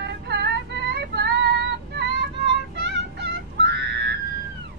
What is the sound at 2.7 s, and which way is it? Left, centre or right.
Music, right.